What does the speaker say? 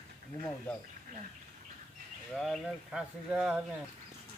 ঘুমাও যাও। রানের খাসিটা।